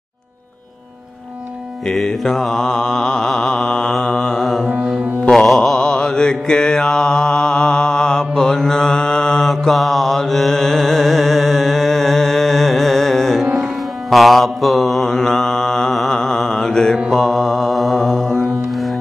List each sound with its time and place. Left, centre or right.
1.9 s mantra: centre
4.4 s music: centre
5.3 s mantra: centre
9.5 s mantra: centre